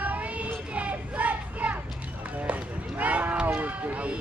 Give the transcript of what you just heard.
Now we're good.